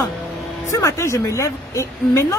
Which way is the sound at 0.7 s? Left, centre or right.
Left.